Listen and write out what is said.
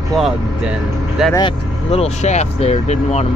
Plugged, and that little shaft there didn't want to